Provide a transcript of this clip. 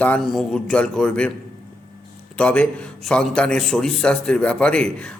মুখ উজ্জ্বল করবে। তবে সন্তানের শরীর স্বাস্থ্যের ব্যাপারে